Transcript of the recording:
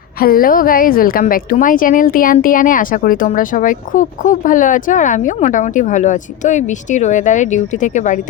Hello guys, welcome back to my channel Tiyan তিয়ানে। আশা করি তোমরা সবাই খুব খুব ভালো আছো আর আমিও মোটামুটি ভালো আছি। তো এই বৃষ্টির ওয়েদারে ডিউটি থেকে বাড়িতে